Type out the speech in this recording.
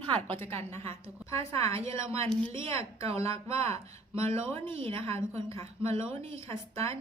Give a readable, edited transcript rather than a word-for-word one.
ถาดออกจากกันนะคะทุกคนภาษาเยอรมันเรียกเกาลัดว่า Maroni นะคะทุกคนค่ะ Maroni Kastanie.